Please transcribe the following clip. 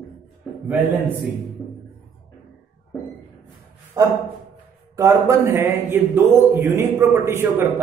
Valency. अब carbon है, ये दो unique property show करता।